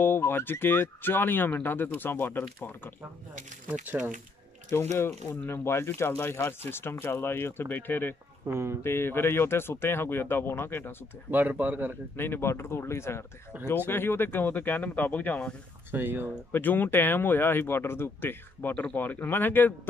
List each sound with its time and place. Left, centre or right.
0.0 s speech: left
3.8 s speech: centre
4.6 s speech: left
8.5 s speech: right
8.8 s speech: left
11.2 s speech: right
12.2 s speech: left
15.9 s speech: right
16.5 s speech: left